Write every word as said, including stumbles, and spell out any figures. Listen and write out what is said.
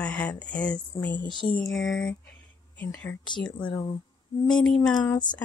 I have Esme here in her cute little Minnie Mouse.